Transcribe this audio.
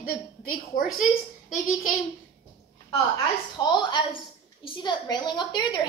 The big horses, they became as tall as, you see that railing up there? Their